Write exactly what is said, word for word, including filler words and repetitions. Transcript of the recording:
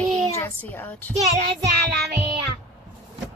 Jesse out. Get us out of here!